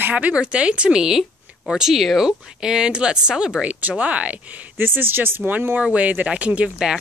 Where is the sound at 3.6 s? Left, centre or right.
Right.